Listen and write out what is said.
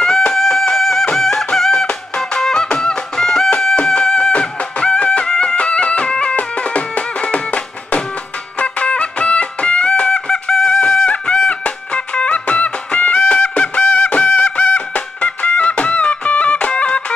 (no speech)